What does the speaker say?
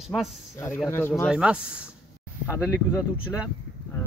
Shimasu. Arigatou gozaimasu. Qadrli kuzatuvchilar,